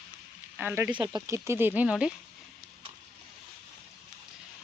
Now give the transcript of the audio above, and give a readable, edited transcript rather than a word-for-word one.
Already ಸ್ವಲ್ಪ ಕಿತ್ತಿದ್ದೀನಿ ನೋಡಿ.